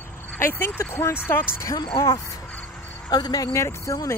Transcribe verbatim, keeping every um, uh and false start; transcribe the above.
I think the corn stalks come off of the magnetic filament.